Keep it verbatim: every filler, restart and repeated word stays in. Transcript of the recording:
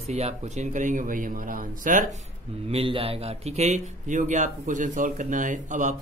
ही आपको चेंज करेंगे वही हमारा आंसर मिल जाएगा। ठीक है, ये हो गया आपको क्वेश्चन सॉल्व करना है। अब आप।